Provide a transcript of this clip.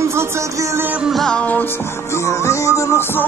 Unsere Zeit, wir leben laut, wir leben noch so.